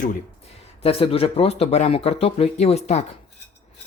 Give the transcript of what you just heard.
Це все дуже просто, беремо картоплю і ось так.